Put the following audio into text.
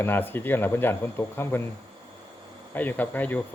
น่าสิคิดกันล่ะเพิ่นย้านฝนตกค่ำเพิ่นใครอยู่ครับใครอยู่